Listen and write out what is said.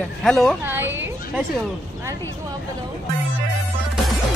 Hello, हाय, कैसे हो? हाँ ठीक हूँ, आप बताओ।